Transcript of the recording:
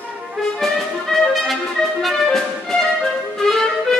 (no speech)